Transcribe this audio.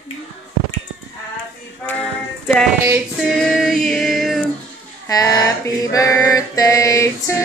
Happy birthday to you. Happy birthday to